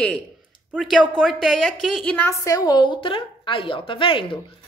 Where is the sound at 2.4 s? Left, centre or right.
Left.